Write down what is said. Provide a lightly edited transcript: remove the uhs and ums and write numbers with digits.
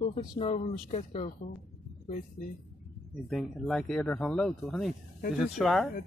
Of het is nou een musketkogel. Ik weet het niet. Ik denk, het lijkt eerder van lood, of niet? Is het zwaar?